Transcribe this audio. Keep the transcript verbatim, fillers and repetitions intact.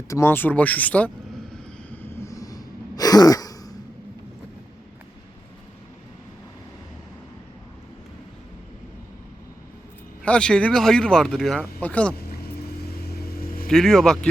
Mansur Başusta. Her şeyde bir hayır vardır ya. Bakalım. Geliyor bak.